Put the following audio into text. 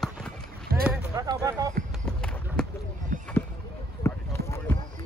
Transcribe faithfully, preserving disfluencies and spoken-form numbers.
Hey, back out, back out.